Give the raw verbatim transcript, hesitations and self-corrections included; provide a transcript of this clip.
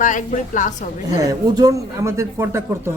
বা এক ভরি প্লাস হবে। হ্যাঁ, ওজন আমাদের কন্ট্যাক্ট করতে হবে।